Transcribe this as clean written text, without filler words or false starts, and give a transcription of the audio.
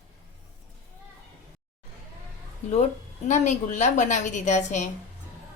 લોટના મેં ગુલ્લા બનાવી દીધા છે.